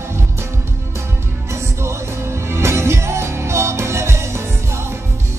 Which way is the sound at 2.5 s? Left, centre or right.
Right.